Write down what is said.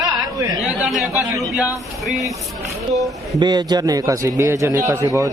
2081 રૂપિયા, 30. 2081, 2081 ભાવ.